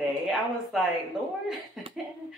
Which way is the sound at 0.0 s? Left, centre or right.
Centre.